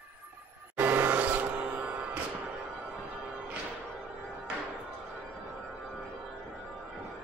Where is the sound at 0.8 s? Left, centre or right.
Right.